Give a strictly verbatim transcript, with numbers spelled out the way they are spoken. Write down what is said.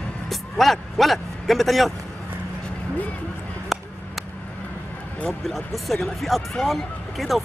ولد ولد جنب تاني يلا. يا رب الأطفال، بصوا يا جماعة في أطفال كده.